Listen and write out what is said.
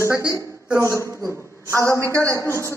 থাকে তাহলে অন্তর্ভুক্ত করবো। আগামীকাল একটি উৎসব।